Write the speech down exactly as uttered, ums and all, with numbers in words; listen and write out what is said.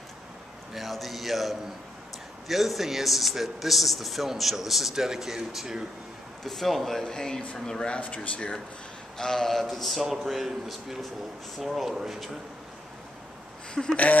Now, the, um, the other thing is, is that this is the film show. This is dedicated to the film that I have hanging from the rafters here, uh, that's celebrated in this beautiful floral arrangement. And